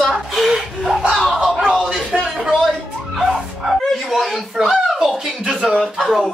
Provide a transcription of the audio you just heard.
Oh, bro, this isn't right. You are in for a fucking dessert, bro.